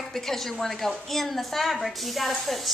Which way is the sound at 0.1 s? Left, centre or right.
Centre.